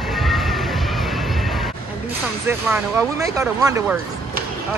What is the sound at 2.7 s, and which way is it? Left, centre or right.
Speech, centre.